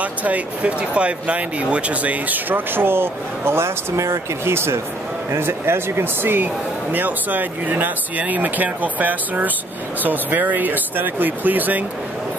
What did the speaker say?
Loctite 5590, which is a structural elastomeric adhesive. And as you can see, on the outside you do not see any mechanical fasteners, so it's very aesthetically pleasing.